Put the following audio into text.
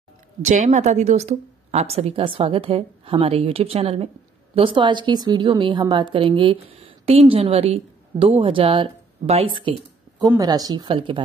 जय माता दी दोस्तों, आप सभी का स्वागत है हमारे YouTube channel में। दोस्तों, आज की इस वीडियो में हम बात करेंगे 3 जनवरी 2022 के कुंभ राशि फल के बारे।